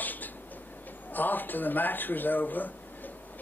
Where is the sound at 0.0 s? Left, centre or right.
Left.